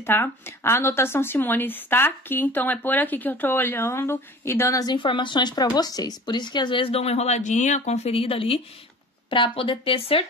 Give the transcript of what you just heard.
Tá? A anotação Simone está aqui, então é por aqui que eu tô olhando e dando as informações pra vocês. Por isso que às vezes dou uma enroladinha, conferida ali, pra poder ter certeza.